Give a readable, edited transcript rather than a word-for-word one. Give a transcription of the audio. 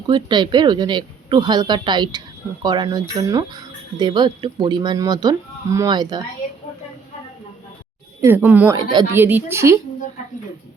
Liquid টাইপের, ওই জন্য একটু হালকা টাইট করানোর জন্য দেবো একটু পরিমাণ মতন ময়দা। এরকম ময়দা দিয়ে দিচ্ছি।